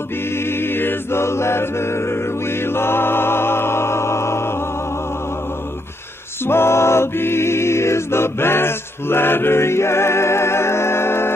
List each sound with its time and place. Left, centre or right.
0.4 s chant: left
6.4 s choir: left